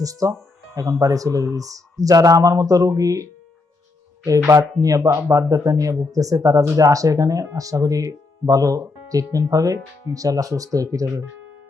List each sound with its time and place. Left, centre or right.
0.0 s speech: right